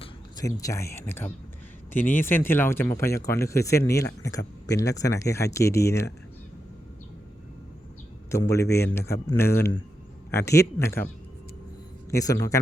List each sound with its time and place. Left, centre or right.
0.0 s speech: centre
8.3 s speech: centre
8.6 s a man's voice: left
8.9 s speech: centre
12.1 s speech: centre